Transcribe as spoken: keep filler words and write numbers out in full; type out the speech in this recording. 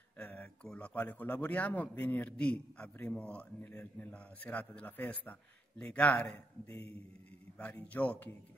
eh, con la quale collaboriamo. Venerdì avremo nelle, nella serata della festa le gare dei vari giochi.